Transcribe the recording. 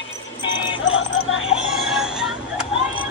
So I put my hand up,